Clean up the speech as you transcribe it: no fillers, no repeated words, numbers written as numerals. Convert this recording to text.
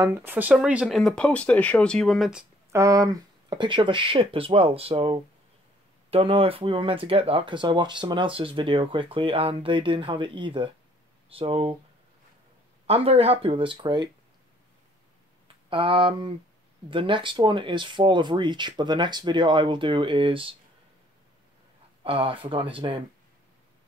And for some reason in the poster it shows you were meant a picture of a ship as well, so don't know if we were meant to get that, because I watched someone else's video quickly and they didn't have it either. So I'm very happy with this crate. The next one is Fall of Reach, but the next video I will do is I've forgotten his name.